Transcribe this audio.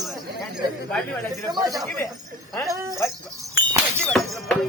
பள்ளி வளர்ச்சியில போடுது. பள்ளி வளர்ச்சியில.